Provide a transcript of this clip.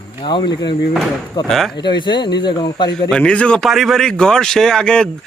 আওয়ামী লীগের বিভিন্ন কথা। হ্যাঁ? এটা হইছে নিজের পারিবারিক, মানে নিজেকে পারিবারিক ঘর সে আগে।